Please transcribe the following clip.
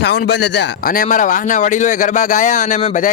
Sound બંધ હતા અને અમારા વાહના વડીલોએ ગરબા ગાયા અને અમે બધા.